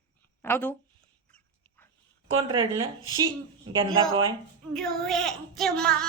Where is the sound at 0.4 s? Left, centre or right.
Centre.